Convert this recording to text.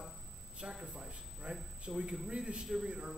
sacrificing, right? So we could redistribute our